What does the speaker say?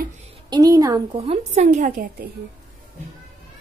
इन्हीं नाम को हम संज्ञा कहते हैं।